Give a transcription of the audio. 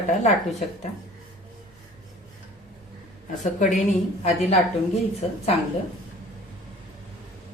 लाटू शकता. असं कडेनी आधी लाटून घ्यायचं चांगलं.